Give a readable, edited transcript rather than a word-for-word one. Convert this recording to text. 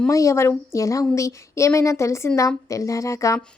అమ్మాయి ఎవరు, ఎలా ఉంది, ఏమైనా తెలిసిందా? తెల్లారాక.